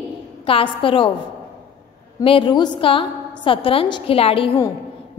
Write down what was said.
Kasparov. मैं रूस का शतरंज खिलाड़ी हूँ।